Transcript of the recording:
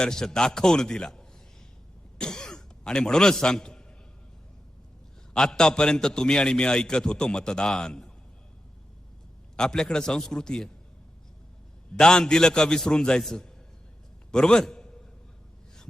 आदर्श दाखवून दिला. आणि म्हणूनच सांगतो, आतापर्यंत तुम्ही आणि मी ऐकत होतो मतदान. आपल्याकडे संस्कृती आहे, दान दिलं का विसरून जायचं, बरोबर?